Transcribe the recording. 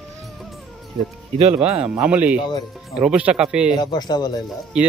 ಇದು ಅಲ್ವಾ ಮಾಮೂಲಿ robusta coffee? Robusta ಇಲ್ಲ.